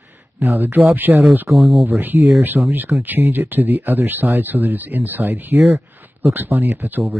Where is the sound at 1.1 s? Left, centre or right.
Centre.